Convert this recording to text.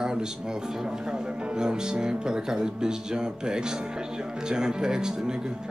Call this motherfucker. You know what I'm saying? Probably call this bitch John Paxton. John Paxton, nigga.